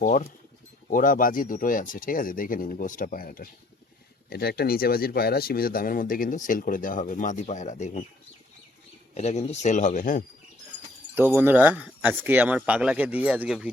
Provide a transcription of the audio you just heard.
পর ওরা বাজি দুটোই আছে, ঠিক আছে। দেখে নিন গোষ্ঠটা পায়রাটার। এটা একটা নিচে বাজির পায়রা, সীমিত দামের মধ্যে কিন্তু সেল করে দেওয়া হবে। মাদি পায়রা দেখুন, এটা কিন্তু সেল হবে। হ্যাঁ, তো বন্ধুরা আজকে আমার পাগলাকে দিয়ে আজকে।